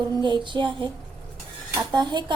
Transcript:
करून घ्यायची आहे. आता हे.